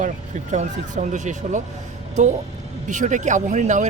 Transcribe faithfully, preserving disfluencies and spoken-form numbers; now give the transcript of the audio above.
Fifth round, six রাউন্ডও শেষ হলো। তো বিষয়টা কি আবাহনী নামের?